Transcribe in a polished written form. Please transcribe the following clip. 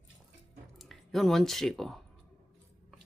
이건 원추리고.